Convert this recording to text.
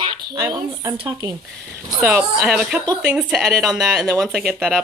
I'm talking. So I have a couple things to edit on that, and then once I get that up,